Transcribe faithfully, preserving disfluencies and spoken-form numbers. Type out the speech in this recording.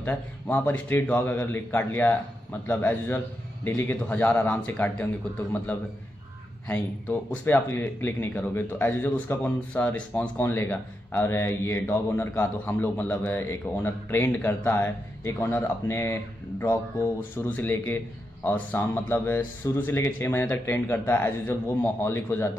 है, वहाँ पर स्ट्रीट डॉग अगर काट लिया, मतलब as usual daily के तो हज़ार आराम से काटते होंगे कुत्तों को, मतलब हैं ही, तो उस पर आप क्लिक नहीं करोगे तो एज यूजुअल उसका कौन सा रिस्पॉन्स कौन लेगा। और ये डॉग ओनर का तो हम लोग मतलब एक ओनर ट्रेंड करता है, एक ओनर अपने डॉग को शुरू से लेके और शाम मतलब शुरू से लेके छः महीने तक ट्रेंड करता है, एज यूजुअल वो माहौलिक हो जाता है।